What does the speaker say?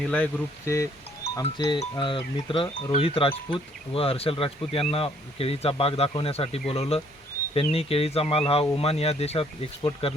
निलाय ग्रुपचे आमचे मित्र रोहित राजपूत व हर्षल राजपूत यांना केळीचा बाग दाखवण्यासाठी बोलवलं. त्यांनी केळीचा माल हा ओमान या देशात एक्सपोर्ट.